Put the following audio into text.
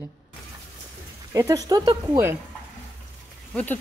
Это что такое? Вы тут